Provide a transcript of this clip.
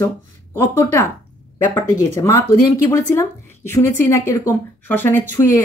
কতটা ব্যাপারটা গিয়েছে। মা, তোদের আমি কি বলেছিলাম, শুনেছি নাকি এরকম শ্মশানে ছুঁয়ে।